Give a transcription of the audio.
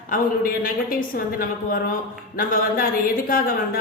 அவங்களுடைய நெகட்டிவ்ஸ் வந்து நமக்கு வரும். நம்ம வந்து அதை எதுக்காக வந்து